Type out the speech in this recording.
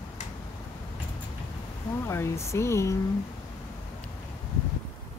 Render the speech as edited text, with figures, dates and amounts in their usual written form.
What are you seeing?